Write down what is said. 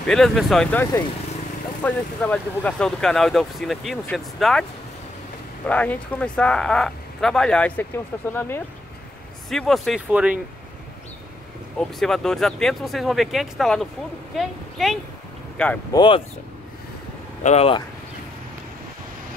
Beleza, pessoal? Então é isso aí. Estamos fazendo esse trabalho de divulgação do canal e da oficina aqui no centro da cidade, pra gente começar a trabalhar. Esse aqui é um estacionamento. Se vocês forem observadores atentos, vocês vão ver quem é que está lá no fundo. Quem? Quem? Garbosa. Olha lá.